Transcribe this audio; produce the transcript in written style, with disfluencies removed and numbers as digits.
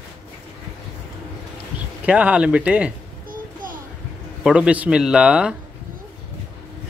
क्या हाल है बेटे? पढ़ो बिस्मिल्लाह।